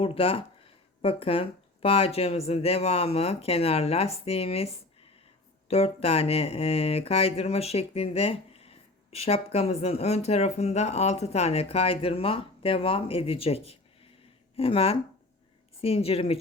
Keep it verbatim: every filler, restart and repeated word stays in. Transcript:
Burada bakın, bağcığımızın devamı, kenar lastiğimiz dört tane e, kaydırma şeklinde, şapkamızın ön tarafında altı tane kaydırma devam edecek. Hemen zincirimi